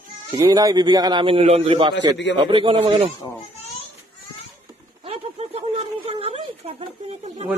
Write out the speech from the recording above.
Sige, Inay, bibigyan ka namin ng laundry basket. O, pre, ikaw naman ano. Ay, papalit ako na rin isang aray. Papalit ko na itong.